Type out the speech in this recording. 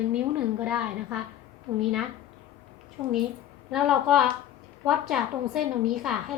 นิ้วหนึ่งก็ได้นะคะ ตรงนี้นะ ช่วงนี้แล้วเราก็วัดจากตรงเส้นตรงนี้ค่ะให้